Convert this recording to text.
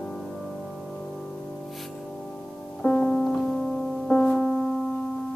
(no speech)